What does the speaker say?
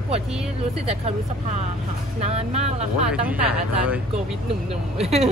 ประกวดที่รู้สึกจากคารุสภาค่ะ นานมากแล้วค่ะ ตั้งแต่อาจารย์โกวิทหนุ่มๆ